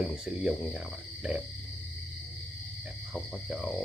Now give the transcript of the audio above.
Từng sử dụng nha bạn, đẹp, đẹp không có chỗ.